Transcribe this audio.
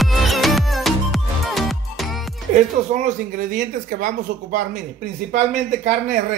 Estos son los ingredientes que vamos a ocupar, miren, principalmente carne de res.